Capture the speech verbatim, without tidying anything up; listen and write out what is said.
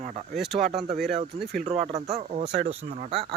అనమాట. Waste water అంతా వేరే అవుతుంది, ఫిల్టర్ వాటర్ అంతా ఓ సైడ్ వస్తుంది అనమాట.